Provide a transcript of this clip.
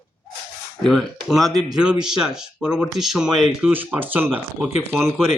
ওনাদের দৃঢ় বিশ্বাস, পরবর্তী সময়ে একুশ পার্সনরা ওকে ফোন করে।